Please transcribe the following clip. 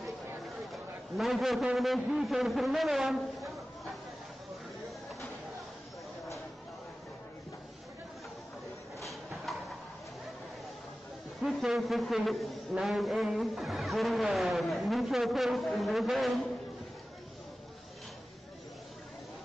907HG trying to put another one. 68689A holding a neutral post in their zone.